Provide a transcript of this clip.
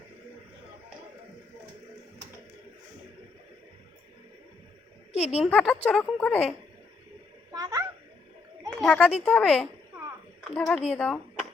কি ডিম ফাটাচ্ছ ওরকম করে? ঢাকা দিতে হবে? ঢাকা দিয়ে দাও।